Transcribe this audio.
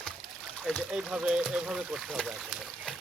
এই যে এইভাবে এইভাবে করতে হবে আসলে।